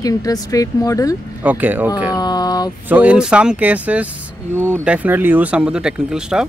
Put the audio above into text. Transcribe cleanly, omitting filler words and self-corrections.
Interest rate model. Okay. So in some cases you definitely use some of the technical stuff.